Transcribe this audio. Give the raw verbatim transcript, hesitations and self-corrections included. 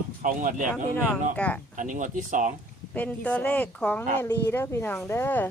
เขางวดแรก เอาพี่น้อง เนาะแม่เนาะ กะ อันนี้งวดที่สอง เป็นตัวเลขของแม่ลีเด้อพี่น้องเด้อ